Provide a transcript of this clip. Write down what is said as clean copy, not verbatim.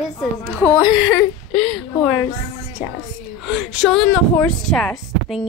This is horse chest. Show them the horse chest thingy.